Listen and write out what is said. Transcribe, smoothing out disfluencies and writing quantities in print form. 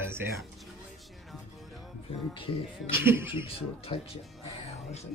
Those out. Very careful with the jigsaw. It takes you hours and